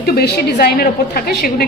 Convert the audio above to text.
একটু বেশি ডিজাইনের ওপর থাকে সেগুলো।